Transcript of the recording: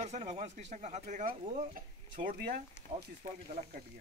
भगवान कृष्ण का हाथ में देखा, वो छोड़ दिया और शिशुपाल का गला कट गया।